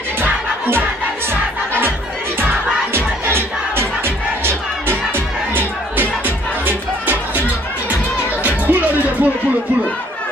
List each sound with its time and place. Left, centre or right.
0.2 s music: right
2.3 s crowd: right
3.3 s music: right
8.5 s music: right